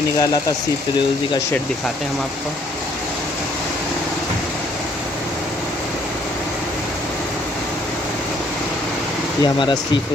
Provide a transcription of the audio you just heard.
निकाला था सी फिरोजी का शेड दिखाते हैं हम आपको। ये हमारा सी।